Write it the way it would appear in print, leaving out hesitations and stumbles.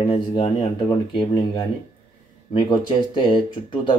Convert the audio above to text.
Drainage కానీ, underground cabling కానీ మీకు వచ్చేస్తే చుట్టూతా.